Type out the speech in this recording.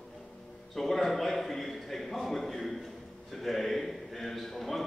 So what I'd like for you to take home with you today is, for one